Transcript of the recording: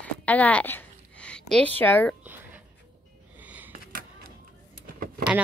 I got this shirt. I know.